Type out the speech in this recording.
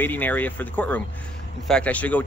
Waiting area for the courtroom. In fact, I should go